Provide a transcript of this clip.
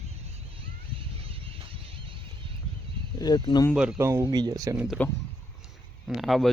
એક નંબર ઘઉં ઉગી જશે મિત્રો. અને આ બાજુ.